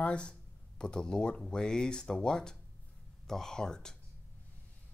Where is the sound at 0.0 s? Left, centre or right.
Left.